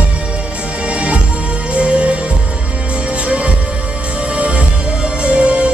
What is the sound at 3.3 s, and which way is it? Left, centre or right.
Music, right.